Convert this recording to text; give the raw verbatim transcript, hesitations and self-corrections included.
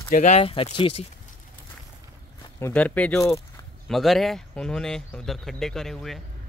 जगह है अच्छी सी। उधर पे जो मगर है उन्होंने उधर खड्डे करे हुए हैं।